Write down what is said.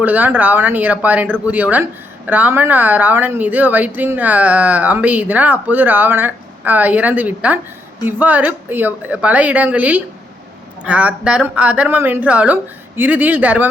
அப்பொழுதுதான் ராவணன் இறப்பார் என்று கூறியவுடன் ராமன் ராவணன் மீது வயிற்றின் அம்பை எய்தினான். அப்போது ராவணன் இறந்து விட்டான். இவ்வாறு பல இடங்களில் அதர்மம் வென்றாலும் இறுதியில் தர்மம்.